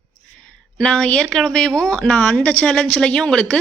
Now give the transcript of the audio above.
நான் ஏற்கனவேவும் அந்த சேலஞ்சிலையும் உங்களுக்கு